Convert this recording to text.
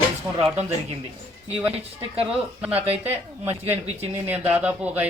తీసుకుని రావడం జరిగింది. ఈ వైట్ స్టిక్కర్ నాకైతే మంచిగా అనిపించింది. నేను దాదాపు ఒక